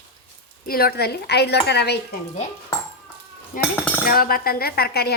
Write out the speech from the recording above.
ಈ ಲೋಟದಲ್ಲಿ 5 ಲೋಟ ರವೆ ಇಟ್ಕೊಂಡಿದ್ದೆ ನೋಡಿ. ರವೆ ಭಾತ್ ಅಂದರೆ ತರಕಾರಿ.